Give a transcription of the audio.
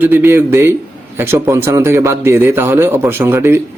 যদি বিয়োগ দেই, 155 থেকে বাদ দিয়ে দেই, তাহলে অপর সংখ্যাটি